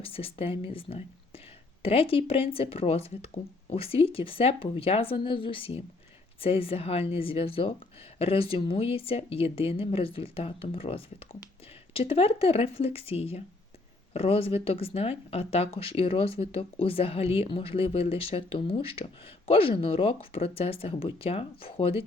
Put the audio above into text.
В системі знань. Третій принцип розвитку. У світі все пов'язане з усім. Цей загальний зв'язок резюмується єдиним результатом розвитку. Четверте — рефлексія. Розвиток знань, а також і розвиток узагалі можливий лише тому, що кожен урок в процесах буття входить.